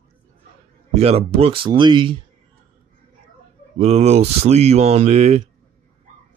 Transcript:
We got a Brooks Lee with a little sleeve on there.